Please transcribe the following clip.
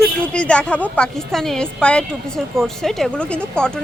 Two piece দেখাবো, Pakistani inspire two পিসের corset. এগুলো কিন্তু কটন।